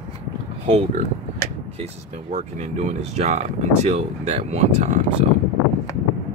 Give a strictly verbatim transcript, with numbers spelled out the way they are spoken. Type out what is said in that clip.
holder. Case has been working and doing its job until that one time. So.